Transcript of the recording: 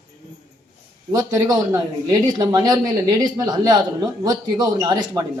ಇವತ್ತರೆಗೂ ಅವ್ರನ್ನ ಲೇಡೀಸ್, ನಮ್ಮ ಮನೆಯವ್ರ ಮೇಲೆ, ಲೇಡೀಸ್ ಮೇಲೆ ಹಲ್ಲೆ ಆದ್ರೂ ಇವತ್ತಿಗೂ ಅವ್ರನ್ನ ಅರೆಸ್ಟ್ ಮಾಡಿಲ್ಲ.